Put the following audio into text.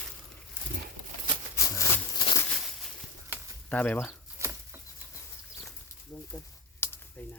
ตาไปปะ เบิ่งก่อน ไปนะ